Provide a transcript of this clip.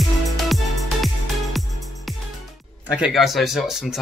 Okay guys, so I've got some